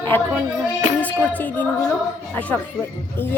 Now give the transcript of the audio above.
এখন মিস করছি এই দিনগুলো। আর সবসময় এই যে।